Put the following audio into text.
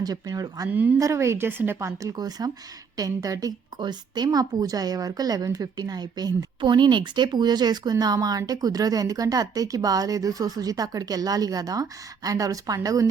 అని చెప్పినాడు. అందరూ వెయిట్ చేస్తుండే పంతుల కోసం. 10:30కి వస్తే మా పూజ అయ్యే వరకు 11:15 అయిపోయింది. పోనీ నెక్స్ట్ డే పూజ చేసుకుందామా అంటే కుదరదు, ఎందుకంటే అత్తయ్యకి బాగాలేదు. సో సుజిత్ అక్కడికి వెళ్ళాలి కదా, అండ్ ఆ రోజు పండగ ఉంది.